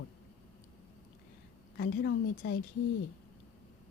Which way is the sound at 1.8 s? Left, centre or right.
Left.